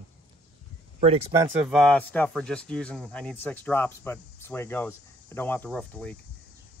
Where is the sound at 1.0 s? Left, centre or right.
Centre.